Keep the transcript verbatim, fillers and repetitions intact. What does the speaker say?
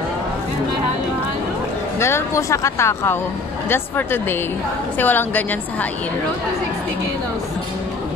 And may halo-halo. Ganun po siya katakaw. Just for today. Kasi walang ganyan sa hain. Road to sixty kilos.